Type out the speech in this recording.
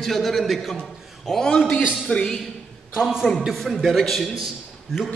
Each other and they come. All these three come from different directions. Look.